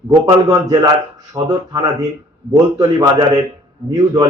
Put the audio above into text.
গোপালগঞ্জ জেলার সদর থানাধীন বোলতলী বাজারের নিউ।